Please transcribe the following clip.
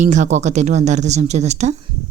ಹಿಂಗೆ ಹಾಕೋಕತ್ತೇನಿ ಒಂದು ಅರ್ಧ ಚಮಚದಷ್ಟು.